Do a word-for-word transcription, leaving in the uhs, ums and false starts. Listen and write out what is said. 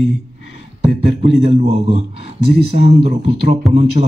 Per, per quelli del luogo. Zi Lisandro purtroppo non ce l'ha.